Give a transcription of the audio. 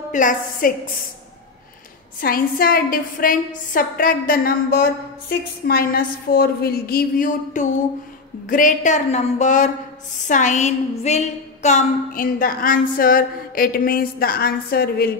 Plus 6. Signs are different. Subtract the number. 6 minus 4 will give you 2. Greater number sign will come in the answer. It means the answer will